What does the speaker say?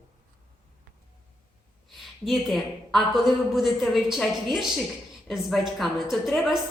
Діти, а коли ви будете вивчати віршик з батьками, то треба